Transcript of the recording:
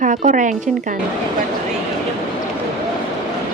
คาก็แรงเช่นกัน